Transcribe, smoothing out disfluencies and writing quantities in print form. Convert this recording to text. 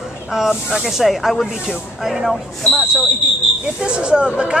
Like I say, I would be too. You know, come on. So if this is the kind